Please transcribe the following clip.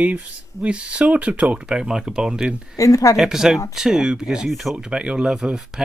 We sort of talked about Michael Bond in the episode 2, because you talked about your love of